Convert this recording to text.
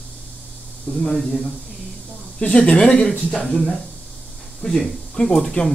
무슨 말인지 이해가? 대박. 진짜 내면의 계를 진짜 안 줬네? 그지? 그러니까 어떻게 하면.